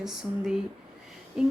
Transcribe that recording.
చేస్తుంది.